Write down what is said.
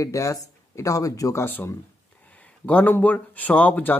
Dash, এটা হবে যোগাসন। গ নম্বর, সব।